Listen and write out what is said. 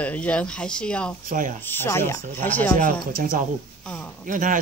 人还是要刷牙，刷牙，还是要口腔照护啊，因为他还。